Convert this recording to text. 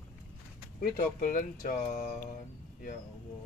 Kuwi dobelen, John. Ya Allah.